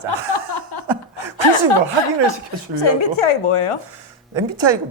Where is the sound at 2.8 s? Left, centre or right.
Left.